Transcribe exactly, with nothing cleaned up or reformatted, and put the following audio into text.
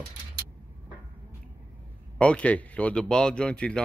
Okay, so the ball joint is